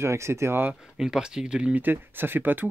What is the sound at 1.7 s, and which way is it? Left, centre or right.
Speech, right.